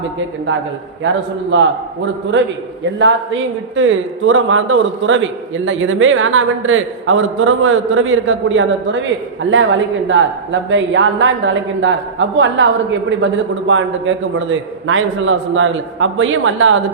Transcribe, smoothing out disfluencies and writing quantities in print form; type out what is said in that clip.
கேட்கின்றார்கள், யா ரசூலுல்லாஹ், ஒரு துறவி எல்லாத்தையும் விட்டு தூரம் வாழ்ந்த ஒரு துறவி, எதுவுமே வேணாம் என்று அவர் துறவி இருக்கக்கூடிய அந்த துறவி அல்லாஹ் அழைக்கின்றார், லப்பை யா அல்லாஹ் என்று அழைக்கின்றார். அப்போ அல்லாஹ் அவருக்கு எப்படி பதில் கொடுப்பான் என்று கேட்கும் பொழுது நாயகம் ஸல்லல்லாஹு சொன்னார்கள், அப்பையும் அல்லாஹ் அதுக்கு